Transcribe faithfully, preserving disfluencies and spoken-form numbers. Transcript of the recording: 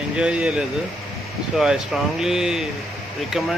Enjoy చేయలేదు. So I strongly recommend.